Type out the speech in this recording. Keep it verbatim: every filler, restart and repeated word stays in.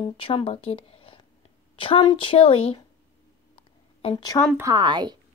Chum Bucket, Chum Chili, and Chum Pie.